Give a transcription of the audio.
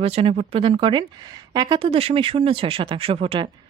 নির্বাচনে ভোট প্রদান করেন ৭১.০৬% ভোটার।